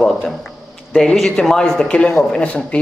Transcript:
About them. They legitimize the killing of innocent people.